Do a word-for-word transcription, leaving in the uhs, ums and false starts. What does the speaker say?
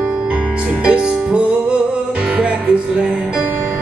To this poor cracker's land.